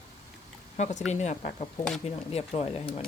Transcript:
เฮาก็สิได้เนื้อปลากระพงพี่น้องเรียบร้อยแล้วเห็นบ่